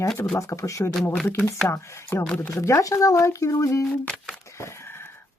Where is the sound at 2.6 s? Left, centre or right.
Left.